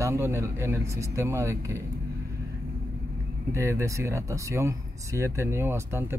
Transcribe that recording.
En el sistema de deshidratación. Sí he tenido bastante.